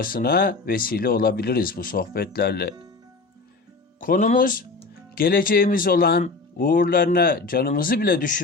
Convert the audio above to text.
Vesile olabiliriz bu sohbetlerle. Konumuz geleceğimiz olan uğurlarına canımızı bile